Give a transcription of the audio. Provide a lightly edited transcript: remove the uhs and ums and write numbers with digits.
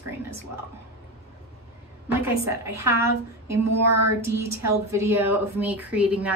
Screen as well. Like I said, I have a more detailed video of me creating that.